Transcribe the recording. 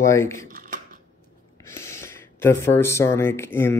Like the first Sonic in